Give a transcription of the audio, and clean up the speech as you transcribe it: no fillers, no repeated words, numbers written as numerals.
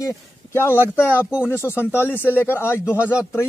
क्या लगता है आपको 1947 से लेकर आज 2023?